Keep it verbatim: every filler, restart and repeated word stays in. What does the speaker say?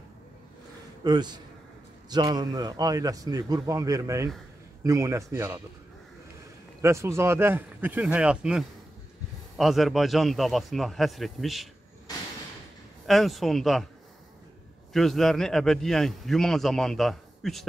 Öz canını, ailəsini qurban verməyin nümunəsini yaradıb. Rəsulzadə bütün həyatını Azərbaycan davasına həsr etmiş. Ən sonda gözlərini əbədiyyən yuman zamanda üç